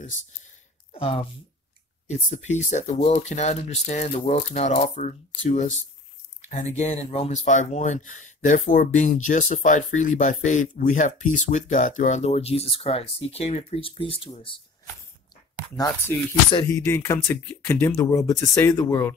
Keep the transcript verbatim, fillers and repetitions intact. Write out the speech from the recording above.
Us. Um, it's the peace that the world cannot understand, the world cannot offer to us. And again in Romans five one, therefore being justified freely by faith, we have peace with God through our Lord Jesus Christ. He came and preached peace to us. Not to, he said he didn't come to condemn the world, but to save the world.